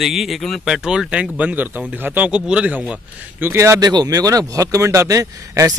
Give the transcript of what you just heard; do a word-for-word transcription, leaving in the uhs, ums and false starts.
देगी। एक minute petrol tank बंद करता हूँ, दिखाता हूँ आपको, पूरा दिखाऊंगा, क्योंकि यार देखो मेरे को ना बहुत कमेंट आते हैं ऐसे।